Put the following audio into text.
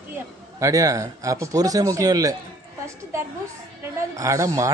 அப்படியா? அப்போ புருஷன் முக்கியம் இல்லை. ஃபர்ஸ்ட் தர்பூஸ், ரெண்டாவது. அட.